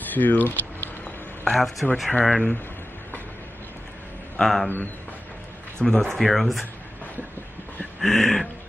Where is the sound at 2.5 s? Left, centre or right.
Left.